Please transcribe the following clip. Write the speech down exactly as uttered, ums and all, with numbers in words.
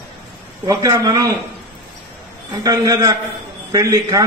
ఒక మనం అంటాం కదా, పెళ్లి కాని.